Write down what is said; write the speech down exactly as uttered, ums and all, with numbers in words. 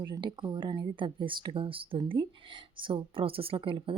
చూడండి, కూర అనేది ద బెస్ట్గా వస్తుంది. సో ప్రాసెస్లోకి వెళ్ళిపోదాం.